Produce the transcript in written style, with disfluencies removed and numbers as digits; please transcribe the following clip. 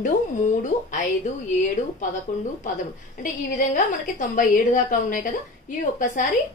3, 5, 7, 11, 13 అంటే ఈ విధంగా మనకి 97 దాకా ఉన్నాయి కదా. ఇవి ఒక్కసారి.